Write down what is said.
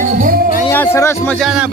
અહીંયા સરસ મજાના.